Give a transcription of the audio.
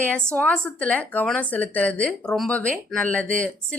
சுவாசத்தில் கவனம் செலுத்துறது ரொம்பவே நல்லது.